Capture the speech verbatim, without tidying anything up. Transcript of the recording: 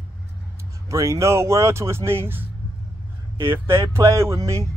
Bring the world to its knees if they play with me.